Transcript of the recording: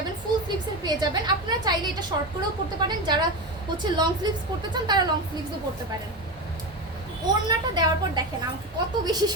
ফুল স্লিভসের পেয়ে যাবেন। আপনারা চাইলে এটা শর্ট করেও পরতে পারেন, যারা হচ্ছে লং স্লিভস পরতে চান তারা লং স্লিভসও পরতে পারেন। ওড়নাটা দেওয়ার পর দেখেন আমাকে কত বেশি।